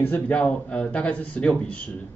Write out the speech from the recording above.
是比较大概是16比10。